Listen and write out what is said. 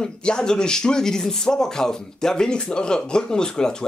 Ja, so einen Stuhl wie diesen Swopper kaufen, der wenigstens Eure Rückenmuskulatur